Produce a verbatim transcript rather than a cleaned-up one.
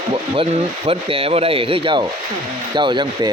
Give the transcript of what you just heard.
เพิ่นเพิ่นแปลบ่ได้คือเจ้า เจ้ายังแปล